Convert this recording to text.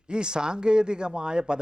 ഈ സാങ്കേതികമായ പദ.